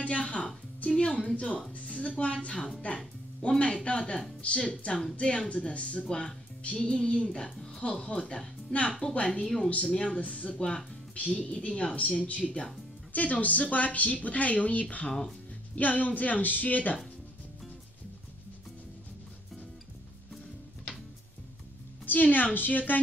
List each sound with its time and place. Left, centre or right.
0.0 s music: left
1.1 s a sound: left
1.7 s speech: left
9.3 s speech: centre
9.7 s speech: left
10.5 s speech: left
13.1 s speech: left
22.0 s a woman's voice: left